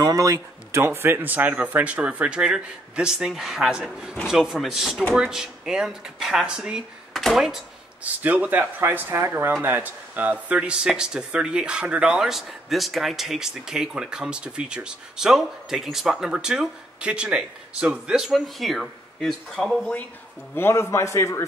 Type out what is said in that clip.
Normally don't fit inside of a French door refrigerator. This thing has it. So from a storage and capacity point, still with that price tag around that $3,600 to $3,800, this guy takes the cake when it comes to features. So taking spot number 2, KitchenAid. So this one here is probably one of my favorite.